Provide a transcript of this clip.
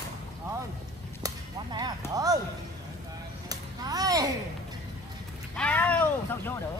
Ừ. Quanh nè. Ừ. Đây. Ao, sao vô được.